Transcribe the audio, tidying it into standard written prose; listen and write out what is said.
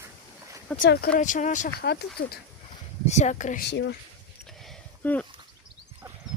Оце, короче, наша хата тут. Вся красива.